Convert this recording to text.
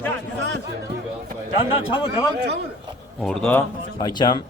Orada hakem.